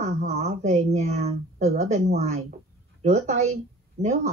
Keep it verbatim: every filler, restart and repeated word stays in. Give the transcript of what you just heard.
Mà họ về nhà từ ở bên ngoài, rửa tay nếu họ.